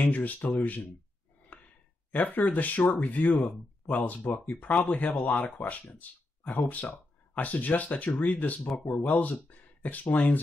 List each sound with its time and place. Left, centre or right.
0.0 s speech: left
1.5 s sigh: left
2.1 s speech: left
8.5 s speech: centre
8.8 s speech: left